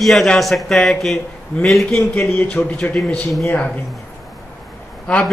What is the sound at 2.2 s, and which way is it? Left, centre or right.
Speech, centre.